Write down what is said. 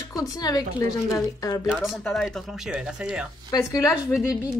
Je continue avec Legendary Herbert. La remontada est enclenchée, ouais, là ça y est. Hein. Parce que là, je veux des big.